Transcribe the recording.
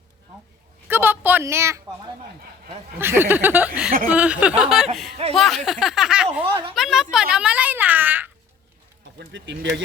คือบ่ป่นเนี่ย พ่อ มันมาป่นเอามาไล่หลา ขอบคุณพี่ติ๋มเดียว